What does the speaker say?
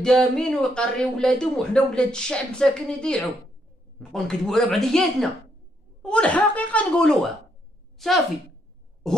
خدامين ويقريو ولادهم، وحنا ولاد الشعب مساكن يضيعوا. نبقاو نكذبوا على بعضياتنا والحقيقة نقولوها صافي.